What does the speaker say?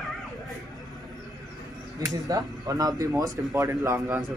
This is the one of the most important long answer.